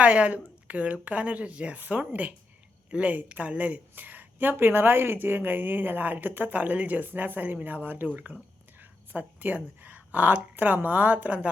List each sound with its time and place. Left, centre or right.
0.0 s speech: right